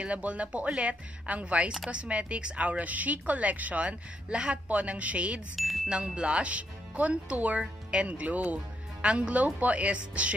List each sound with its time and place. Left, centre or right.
0.0 s a woman's voice: right
5.6 s music: centre
5.9 s a woman's voice: centre